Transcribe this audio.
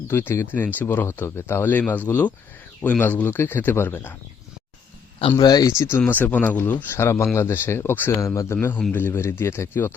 2 থেকে 3 ইঞ্চি বড় হতে হবে, তাহলে এই মাছগুলো ওই মাছগুলোকে খেতে পারবে না। আমরা এই চিতল মাছের পোনাগুলো সারা বাংলাদেশে অক্সিজেনের মাধ্যমে হোম ডেলিভারি দিয়ে থাকি।